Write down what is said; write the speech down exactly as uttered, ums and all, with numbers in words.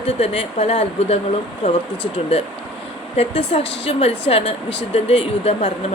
തന്നെ പല അത്ഭുതങ്ങളും പ്രവർത്തിച്ചിട്ടുണ്ട്. രക്തസാക്ഷിത്വം വരിച്ചാണ് വിശുദ്ധന്റെ യൂദ മരണം.